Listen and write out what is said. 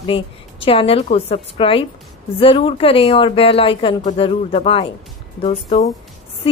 अपने चैनल को सब्सक्राइब जरूर करें और बेल आइकन को जरूर दबाएं। दोस्तों,